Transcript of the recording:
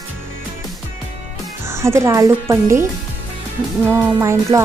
అది రాళ్ళుప్పు అండి. మా ఇంట్లో.